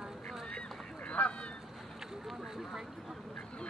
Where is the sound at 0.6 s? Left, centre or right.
Left.